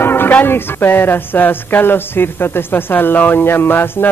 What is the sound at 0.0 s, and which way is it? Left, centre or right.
Speech, left.